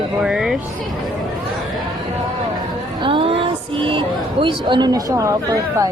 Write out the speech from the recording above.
Flavors. Ah, see. Uy, ano na siya ha, for 5.